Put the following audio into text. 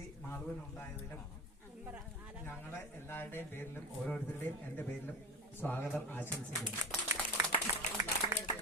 മാളുവിനുണ്ടായതിലും ഞങ്ങളെ എല്ലാവരുടെയും പേരിലും ഓരോരുത്തരുടെയും എന്റെ പേരിലും സ്വാഗതം ആശംസിക്കുന്നു.